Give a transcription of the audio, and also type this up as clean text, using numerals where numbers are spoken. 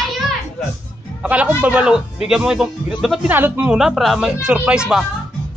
Akala ko babalo, bigyan mo ibang, dapat binalot mo muna para may surprise ba?